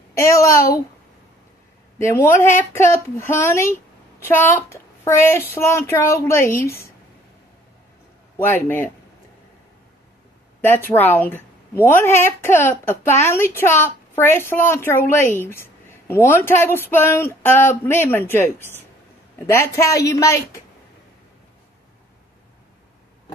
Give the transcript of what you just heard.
L-O. Then 1/2 cup of honey chopped fresh cilantro leaves. Wait a minute. That's wrong. 1/2 cup of finely chopped fresh cilantro leaves. 1 tablespoon of lemon juice. That's how you make.